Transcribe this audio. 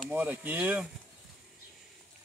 Mora aqui.